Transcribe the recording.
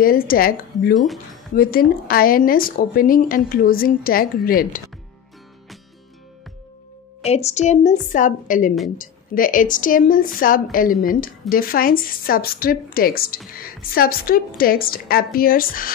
Del tag blue within INS opening and closing tag red. HTML subelement. The HTML subelement defines subscript text. Subscript text appears